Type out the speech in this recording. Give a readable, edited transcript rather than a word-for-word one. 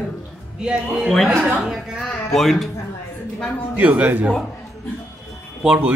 Point. के हो guys यो? Perk हो।